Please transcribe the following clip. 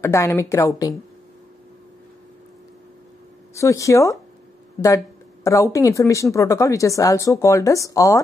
Dynamic routing. So here that routing information protocol, which is also called as